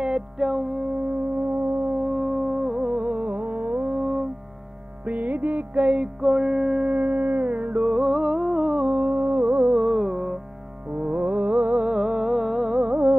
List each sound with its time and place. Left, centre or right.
0.0 s music: centre
1.0 s music: right
1.9 s music: centre
3.3 s music: right
3.9 s music: centre
5.0 s music: right
5.8 s music: centre
6.2 s music: centre
6.9 s music: right
7.9 s humming: centre
9.1 s music: right; by 10.4 s centre
10.9 s music: right
12.0 s music: centre
12.8 s music: right